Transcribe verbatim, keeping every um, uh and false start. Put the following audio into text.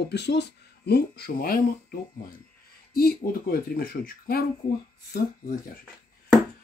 Пісос, ну, що маємо, то маємо. И вот такой вот ремешочек на руку с затяжечкой.